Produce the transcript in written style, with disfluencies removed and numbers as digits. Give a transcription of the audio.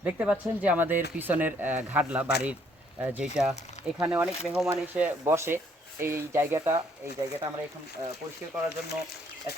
দেখতে পাচ্ছেন যে আমাদের পিছনের ঘাটলা বাড়ির যেটা, এখানে অনেক মেহমান এসে বসে। এই জায়গাটা আমরা এখন পরিষ্কার করার জন্য।